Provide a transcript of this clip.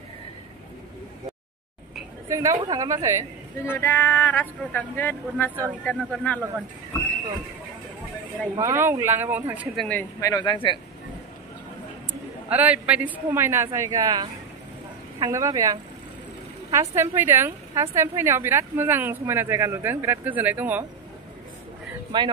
जों दा अबाव थांगोन बाजै? जोङो दा राजक'टआव थांगोन, अरुणाचल इटानगर नाहरलगुन। बाव लाङो बावनो थांसिगोन जों नै माइनावजों आंजों। ओरैबायदि समायना जायगा, थांनो बाबाय आं। फार्स्ट टाइम फैदों, फार्स्ट टाइम फैनायाव बिराद मोजां समायना जायगा नुदों, बिराद गोजोननाय दङ। माइनाव।